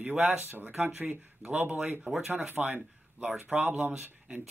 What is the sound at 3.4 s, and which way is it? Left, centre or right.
Speech, right.